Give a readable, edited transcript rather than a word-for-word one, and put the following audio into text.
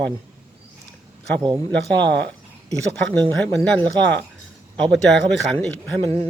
ครับผมแล้วก็อีกสักพักหนึ่งให้มันแน่นแล้วก็เอาประแจเข้าไปขันอีกให้มัน